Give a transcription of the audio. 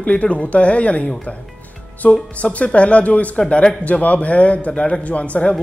Plated होता है या नहीं होता है? सबसे पहला जो इसका डायरेक्ट जवाब है, डायरेक्ट जो आंसर है, वो